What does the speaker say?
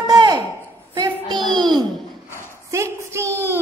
है 15, 16।